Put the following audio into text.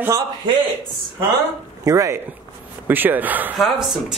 Pop hits, huh? You're right. We should. Have some